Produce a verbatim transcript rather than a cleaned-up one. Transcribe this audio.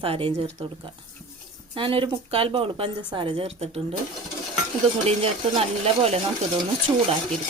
പഞ്ചസാരയും ചേർത്ത് കൊടുക്കുക. ഞാനൊരു മുക്കാൽ ബൗൾ പഞ്ചസാര ചേർത്തിട്ടുണ്ട്. ഇതും കൂടിയും ചേർത്ത് നല്ല പോലെ നമുക്കിതൊന്ന് ചൂടാക്കിയെടുക്കാം.